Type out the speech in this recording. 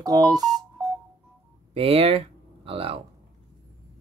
Calls, pair, allow.